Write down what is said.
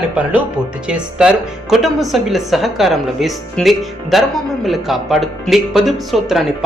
పనులు పూర్తి చేస్తారు. కుటుంబ సభ్యుల సహకారం లభిస్తుంది. ధర్మం మిమ్మల్ని కాపాడుతుంది. పొదుపు సూత్రాన్ని.